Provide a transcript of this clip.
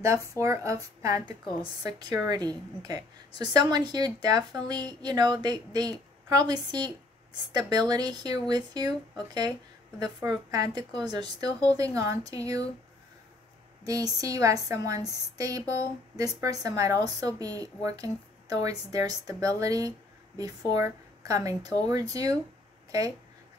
The Four of Pentacles, security. Okay, so someone here definitely, you know, they probably see stability here with you, okay? The Four of Pentacles are still holding on to you. They see you as someone stable. This person might also be working towards their stability before coming towards you, okay?